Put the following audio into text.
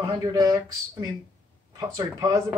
100x, I mean, sorry, positive.